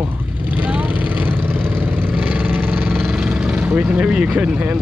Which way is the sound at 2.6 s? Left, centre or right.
Right.